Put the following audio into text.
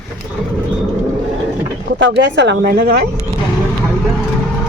কোথাও গেছিলাম না, না জামাই?